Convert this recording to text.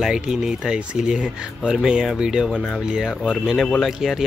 Light ही नहीं था इसीलिए, और मैं यहाँ वीडियो बना लिया। और मैंने बोला कि यार।